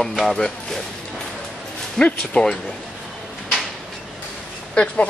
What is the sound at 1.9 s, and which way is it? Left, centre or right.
Speech, left.